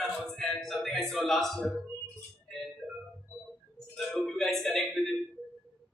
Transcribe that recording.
And something I saw last year, and I hope you guys connect with it.